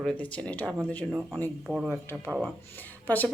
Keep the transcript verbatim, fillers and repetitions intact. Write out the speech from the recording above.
করে দিচ্ছেন। এটা আমাদের জন্য অনেক বড় একটা পাওয়া। পাশাপাশি।